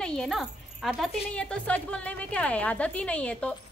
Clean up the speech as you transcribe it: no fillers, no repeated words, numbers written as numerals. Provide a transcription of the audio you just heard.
नहीं है ना, आदत ही नहीं है तो सच बोलने में क्या है? आदत ही नहीं है तो।